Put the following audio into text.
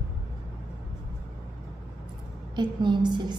2 سلسلة.